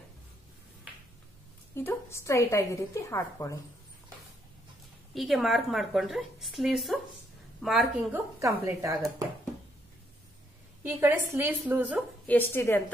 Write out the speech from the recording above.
ಇದು ಸ್ಟ್ರೈಟ್ ಆಗಿ ರೀತಿ ಹಾಕೊಳ್ಳಿ. ಹೀಗೆ ಮಾರ್ಕ್ ಮಾಡ್ಕೊಂಡ್ರೆ sleeves marking complete ಆಗುತ್ತೆ. ಈ ಕಡೆ ಸ್ಲೀವ್ಸ್ ಲೂಸು ಎಷ್ಟಿದೆ ಅಂತ.